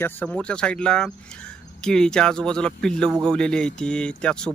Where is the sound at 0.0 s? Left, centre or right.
Centre.